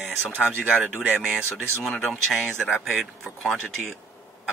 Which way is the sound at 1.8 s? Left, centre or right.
Centre.